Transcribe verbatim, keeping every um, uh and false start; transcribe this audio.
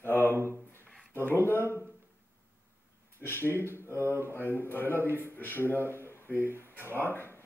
Ähm, darunter steht äh, ein relativ schöner Betrag.